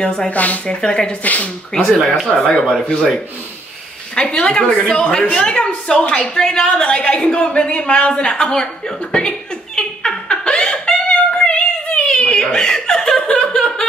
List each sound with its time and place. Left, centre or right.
0.0 s a woman's voice: left
0.3 s a woman's voice: left
0.7 s a woman's voice: left
1.2 s a woman's voice: left
2.0 s speech: centre
2.4 s speech: centre
2.8 s a woman's voice: left
4.1 s a woman's voice: left
9.8 s a sound: left